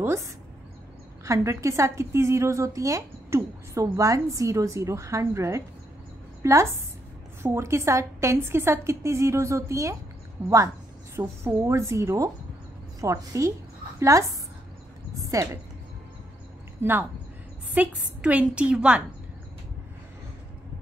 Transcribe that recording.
100 के साथ कितनी जीरोस होती हैं? 2. So 1 0 0 100 plus 4 के साथ, टेंस के साथ कितनी जीरोस होती हैं? 1. So 4 0 40 plus 7. Now 621.